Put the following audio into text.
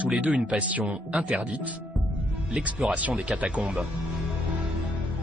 Tous les deux une passion interdite, l'exploration des catacombes.